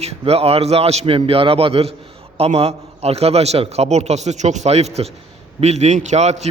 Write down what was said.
Ve arıza açmayan bir arabadır. Ama arkadaşlar kaportası çok zayıftır. Bildiğin kağıt gibi.